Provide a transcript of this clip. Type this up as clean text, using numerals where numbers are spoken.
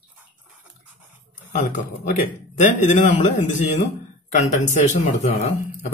Alcohol. Okay, then ഇതിനെ നമ്മൾ എന്ത് ചെയ്യുന്നു? കണ്ടൻസേഷൻ നടത്തുകയാണ്. അപ്പൊ